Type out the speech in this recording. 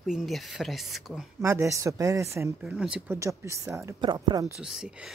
Quindi è fresco. Ma adesso per esempio non si può già più stare, però a pranzo sì.